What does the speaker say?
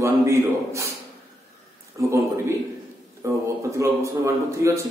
1B ର ମୁଁ କଣ କରିବି? ପ୍ରତିକୂଳ ଅବସ୍ଥାନ 1 2 3 ଅଛି।